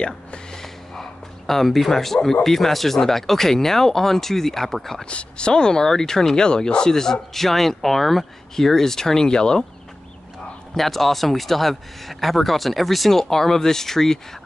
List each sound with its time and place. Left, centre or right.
0.0 s a sound: left
1.5 s speech: centre
5.0 s speech: left
10.7 s speech: centre